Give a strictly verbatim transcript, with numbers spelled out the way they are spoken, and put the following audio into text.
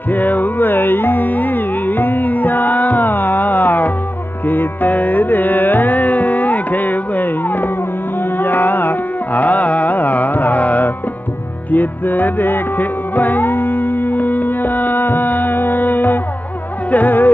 खेवैया कितरे खेवैया आ कितरे खेवैया।